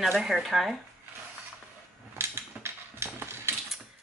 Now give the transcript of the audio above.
Another hair tie.